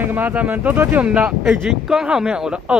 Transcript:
那个马仔们多多订我们的以及关号面我的二。